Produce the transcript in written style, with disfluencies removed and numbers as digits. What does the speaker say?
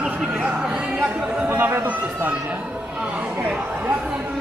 Bo na wiadukcie stali, nie?